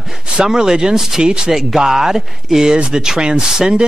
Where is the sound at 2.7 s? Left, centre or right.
Centre.